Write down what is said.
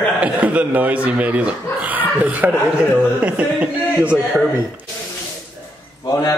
The noise he made, he was like... Yeah, try to inhale it. Feels like Kirby. Bon.